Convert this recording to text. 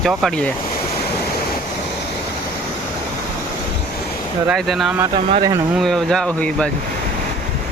ચોકડીએ. રાયધન આ માટે મારે ને હું એવું જાઉં એ બાજુ.